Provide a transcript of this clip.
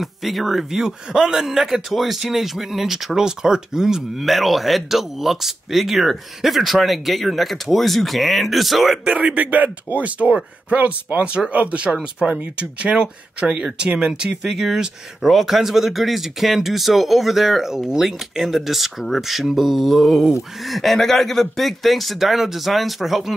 Figure review on the NECA Toys Teenage Mutant Ninja Turtles Cartoons Metalhead Deluxe figure. If you're trying to get your NECA Toys, you can do so at Very Big Bad Toy Store, proud sponsor of the Shartimus Prime YouTube channel. If you're trying to get your TMNT figures or all kinds of other goodies, you can do so over there. Link in the description below. And I gotta give a big thanks to Dino Designs for helping